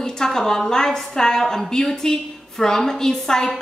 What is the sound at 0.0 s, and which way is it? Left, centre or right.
A woman's voice, centre.